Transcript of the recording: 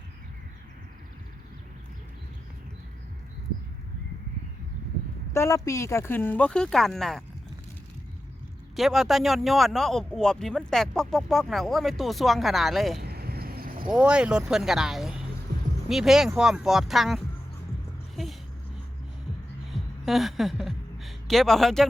แต่ละปีก็ขึ้นบ่คือกันน่ะ เก็บเอาแต่ยอดๆ เนาะ อวบๆ ที่มันแตกป๊อกๆๆ น่ะ โอ้ย แม่ตู้ส่วงขนาดเลย โอ้ย รถเพิ่นก็ได้ มีเพลงพร้อมปอบทัง เก็บเอาจัก